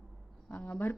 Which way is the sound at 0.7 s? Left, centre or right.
Left.